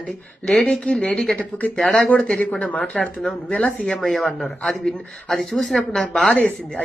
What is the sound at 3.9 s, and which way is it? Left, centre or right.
Speech, left.